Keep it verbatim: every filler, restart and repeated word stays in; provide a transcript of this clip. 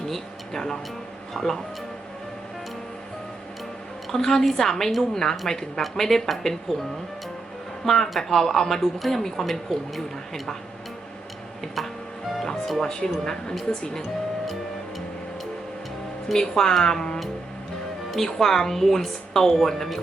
นี้ เดี๋ยวลองขอลอง ค่อนข้างที่จะไม่นุ่มนะ หมายถึงแบบไม่ได้แบบเป็นผง มาก แต่พอเอามาดูมันก็ยังมีความเป็นผงอยู่นะ เห็นปะ เห็นปะ ลองสวอชให้ดูนะ อันนี้คือสีหนึ่ง มีความ มีความ moonstone นะมี